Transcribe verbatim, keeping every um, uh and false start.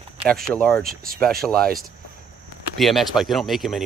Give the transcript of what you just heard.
Extra large, specialized B M X bike. They don't make them anymore.